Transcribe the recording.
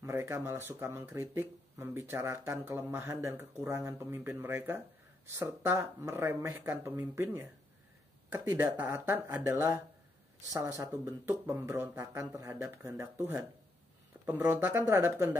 Mereka malah suka mengkritik, membicarakan kelemahan dan kekurangan pemimpin mereka, serta meremehkan pemimpinnya. Ketidaktaatan adalah salah satu bentuk pemberontakan terhadap kehendak Tuhan. Pemberontakan terhadap kehendak